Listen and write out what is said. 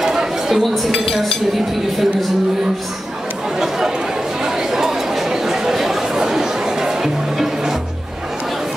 We won't take it personally if you put your fingers in your ears.